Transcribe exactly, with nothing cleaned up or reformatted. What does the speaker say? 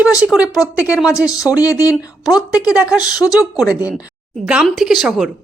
বেশি করে প্রত্যেকের মাঝে ছড়িয়ে দিন, প্রত্যেককে দেখার সুযোগ করে দিন। গ্রাম থেকে শহর।